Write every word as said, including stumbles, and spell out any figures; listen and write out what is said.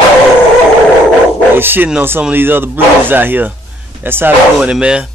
They shitting on some of these other breeders out here. That's how we doing it, man.